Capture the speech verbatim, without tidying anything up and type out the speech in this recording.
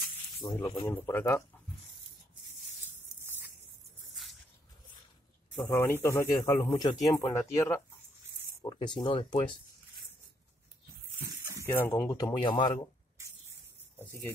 Vamos a irlo poniendo por acá. Los rabanitos no hay que dejarlos mucho tiempo en la tierra, porque si no después quedan con gusto muy amargo. Así que